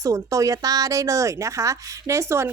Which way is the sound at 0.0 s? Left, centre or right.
Right.